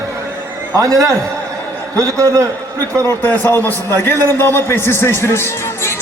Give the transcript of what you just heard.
Anneler çocuklarını lütfen ortaya salmasınlar. Gelin hanım, damat bey, siz seçtiniz.